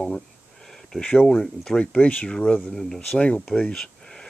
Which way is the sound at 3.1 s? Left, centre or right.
Left.